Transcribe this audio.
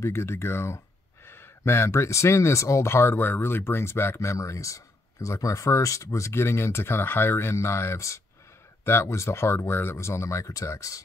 Be good to go. Man, seeing this old hardware really brings back memories. Because like when I first was getting into kind of higher end knives, that was the hardware that was on the Microtechs.